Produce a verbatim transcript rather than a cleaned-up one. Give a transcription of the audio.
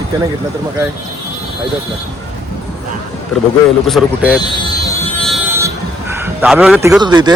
चिक्क्या नाही घेतला तर मग काय फायदाच नाही. तर बघूया हे लोक सर्व कुठे आहेत. तर आम्ही वगैरे तिघच होतो इथे.